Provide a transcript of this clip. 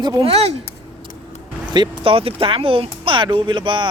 ครับผม10-13ครับผมมาดูวิลบา